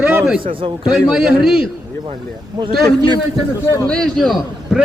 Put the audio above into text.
Робить, Молимося за Україну, той має гріх. Євангелія. Може, Хто гнівається на свого ближнього,